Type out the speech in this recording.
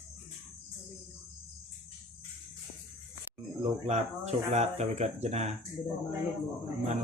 โลกลาภโชคลาภก็ไปเกิดจนา มัน